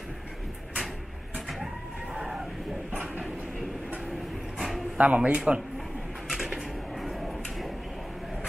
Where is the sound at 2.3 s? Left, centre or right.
Centre.